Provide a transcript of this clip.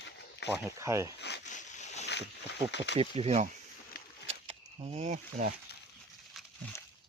พอเห็ดไข่ เป็นตะปุบตะปิบอยู่พี่น้อง โอ้ เป็นไง